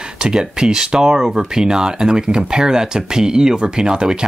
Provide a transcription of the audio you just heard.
to get P star over P naught, and then we can compare that to PE over P naught that we